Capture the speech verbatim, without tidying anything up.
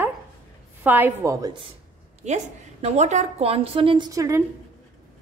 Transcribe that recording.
Five vowels. Yes. Now what are consonants, children?